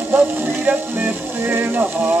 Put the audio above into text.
The sweetest lips in the heart.